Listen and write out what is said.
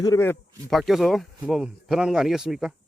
흐름에 바뀌어서 뭐 변하는 거 아니겠습니까?